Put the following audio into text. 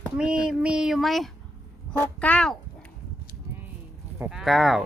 มีอยู่ไหม69 69